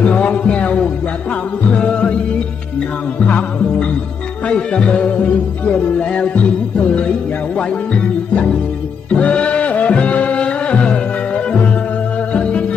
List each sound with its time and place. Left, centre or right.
0.0 s music: left
3.3 s music: centre
12.3 s music: centre